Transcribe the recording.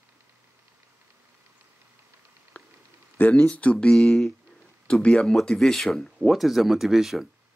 There needs to be a motivation. What is the motivation?